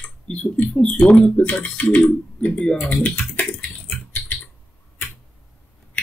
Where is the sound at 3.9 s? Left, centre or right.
Left.